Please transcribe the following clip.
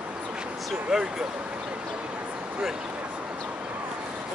2, very good. 3.